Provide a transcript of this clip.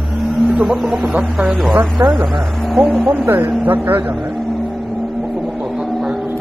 もともと雑貨屋では。雑貨屋じゃない。本来雑貨屋じゃない。もともとは雑貨屋として。